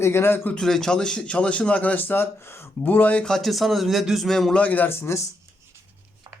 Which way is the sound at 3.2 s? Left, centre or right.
Centre.